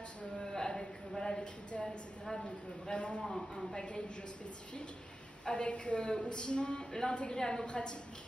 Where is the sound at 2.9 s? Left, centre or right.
Left.